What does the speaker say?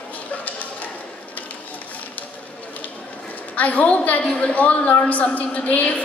I hope that you will all learn something today.